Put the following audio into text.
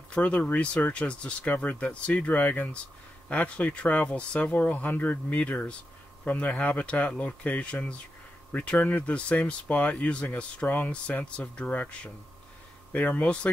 Further research has discovered that seadragons actually travel several hundred meters from their habitat locations, returning to the same spot using a strong sense of direction. They are mostly